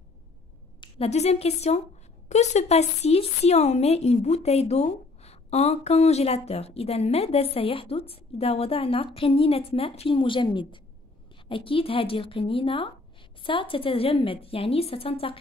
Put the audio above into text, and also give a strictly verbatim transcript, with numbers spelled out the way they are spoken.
La deuxième question, que se passe-t-il si on met une bouteille d'eau en congélateur? إذا ماذا سيحدث إذا وضعنا قنينة ماء في المجمد؟ أكيد هذه القنينة ستتجمد، يعني ستنتقل.